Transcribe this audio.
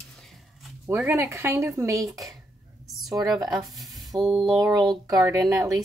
We're gonna kind of make sort of a floral garden, at least.